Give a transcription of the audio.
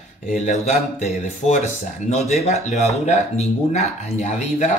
El leudante de fuerza no lleva levadura ninguna añadida.